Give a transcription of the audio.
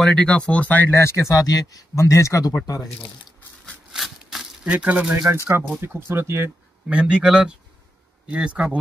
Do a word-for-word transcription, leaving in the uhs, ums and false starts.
Quality का four side lash के साथ ये बंधेज का दुपट्टा रहेगा। एक कलर रहेगा इसका बहुत ही खूबसूरत, ये मेहंदी कलर, ये इसका बहुत।